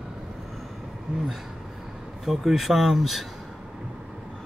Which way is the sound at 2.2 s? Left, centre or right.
Centre.